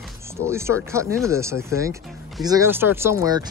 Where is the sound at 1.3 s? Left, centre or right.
Centre.